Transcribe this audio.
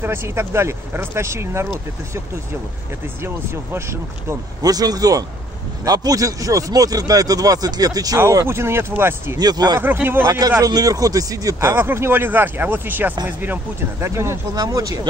России и так далее. Растащили народ. Это все кто сделал? Это сделал все Вашингтон. Вашингтон. Да. А Путин что, смотрит на это 20 лет и чего? А у Путина нет власти. Нет власти. А вокруг него а как же он наверху-то сидит-то? А вокруг него олигархи. А вот сейчас мы изберем Путина, дадим ему полномочия.